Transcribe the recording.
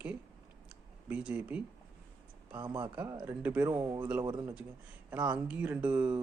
BJP, PMK ரெண்டு பேரும் இதில் வருதுன்னு வச்சுக்கோங்க. ஏன்னா அங்கேயும் ரெண்டு.